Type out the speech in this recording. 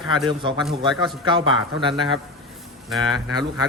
คาเดิม 2,699 บาทเท่านั้นนะครับ นะลูกค้า